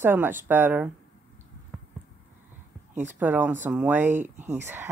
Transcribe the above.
So much better. He's put on some weight. He's